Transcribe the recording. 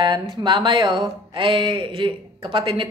Mama yo, ay kapatid ni.